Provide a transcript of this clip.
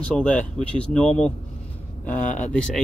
There, which is normal at this age.